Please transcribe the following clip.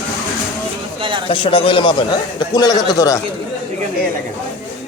400 টাকা হইলে মাপেন। এটা কোন এলাকাতে ধরা?